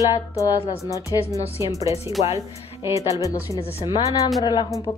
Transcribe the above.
Todas las noches, no siempre es igual. Tal vez los fines de semana me relajo un poquito.